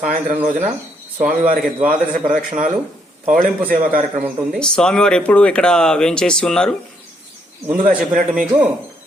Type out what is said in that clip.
సాయంత్రం రోజున స్వామివారికి ద్వాదశ ప్రదక్షిణాలు, పౌళింపు సేవ కార్యక్రమం ఉంటుంది. స్వామివారు ఎప్పుడు ఇక్కడ వేంచేసి ఉన్నారు? ముందుగా చెప్పినట్టు మీకు